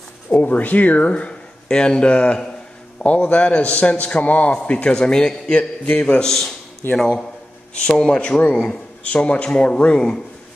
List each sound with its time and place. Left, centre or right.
0.3 s a man's voice: left
6.2 s speech: centre
8.2 s a man's voice: left